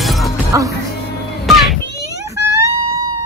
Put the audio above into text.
สวัสดีค่ะ